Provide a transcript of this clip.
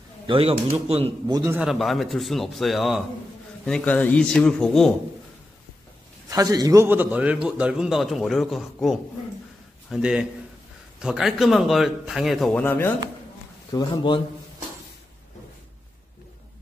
여기가 무조건 모든 사람 마음에 들 수는 없어요. 그러니까 이 집을 보고 사실 이거보다 넓은 방은 좀 어려울 것 같고, 근데 더 깔끔한 걸 당연히 더 원하면 그걸 한번.